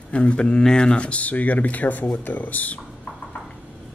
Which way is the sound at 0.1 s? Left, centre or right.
Left.